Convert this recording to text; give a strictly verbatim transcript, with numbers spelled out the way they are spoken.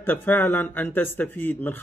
فعلا أن تستفيد من.